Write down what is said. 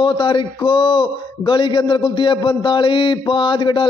तारीख को गली के अंदर खुलती है 45, 5 गड्ढा।